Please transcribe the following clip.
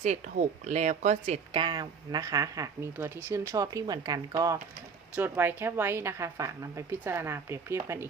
76 แล้วก็ 79 นะคะ หากมีตัวที่ชื่นชอบที่เหมือนกันก็จดไว้แคปไว้นะคะ ฝากนำไปพิจารณาเปรียบเทียบกันอีก